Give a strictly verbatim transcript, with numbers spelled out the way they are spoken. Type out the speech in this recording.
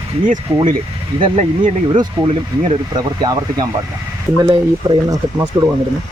ഈ സ്കൂളിൽ ഇതല്ല, ഇനിയല്ല ഒരു സ്കൂളിലും ഇങ്ങനെ ഒരു പ്രവൃത്തി ആവർത്തിക്കാൻ പാടില്ല. ഇന്നലെ ഈ പറയുന്ന ഹെഡ് മാസ്റ്ററോട് വന്നിരുന്നു.